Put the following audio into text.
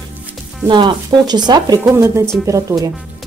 На полчаса при комнатной температуре.